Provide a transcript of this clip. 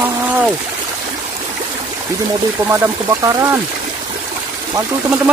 Wow, ini mobil pemadam kebakaran. Mantul teman-teman.